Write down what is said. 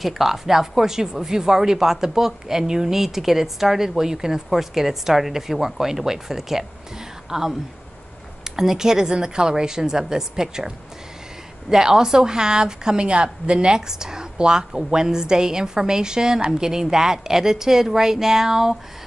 Kick off. Now, of course, if you've already bought the book and you need to get it started, well, you can, of course, get it started if you weren't going to wait for the kit. And the kit is in the colorations of this picture. I also have coming up the next Block Wednesday information. I'm getting that edited right now.